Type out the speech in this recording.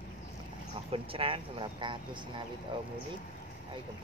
អរគុណច្រើនសម្រាប់ការទស្សនាវីដេអូមួយនេះហើយកុំ